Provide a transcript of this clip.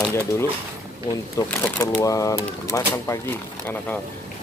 Belanja dulu untuk keperluan makan pagi anak-anak.